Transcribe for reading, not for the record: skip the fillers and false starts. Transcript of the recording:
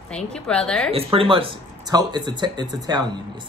Thank you, brother. It's pretty much, it's Italian. It's